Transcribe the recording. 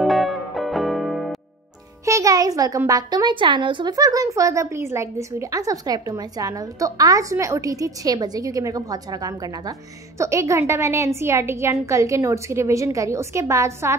Hey guys, welcome back to my channel. So before going further, please like this video and subscribe to my channel. तो आज मैं उठी थी 6 बजे क्योंकि मेरे को बहुत सारा काम करना था। तो एक घंटा मैंने NCERT की एंड कल के नोट्स की रिवीजन करी। उसके बाद 7